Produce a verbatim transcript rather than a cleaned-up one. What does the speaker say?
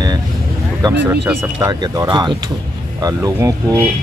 भूकंप सुरक्षा सप्ताह के दौरान लोगों को।